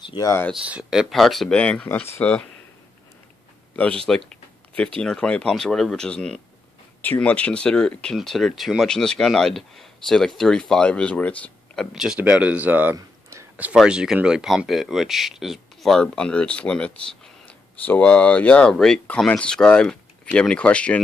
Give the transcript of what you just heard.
Yeah, it packs a bang. That was just like 15 or 20 pumps or whatever, which isn't too much considered too much in this gun. I'd say like 35 is what it's just about as far as you can really pump it, which is far under its limits. So yeah, rate, comment, subscribe if you have any questions.